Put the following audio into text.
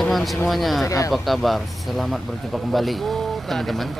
Teman semuanya, apa kabar? Selamat berjumpa kembali teman-teman.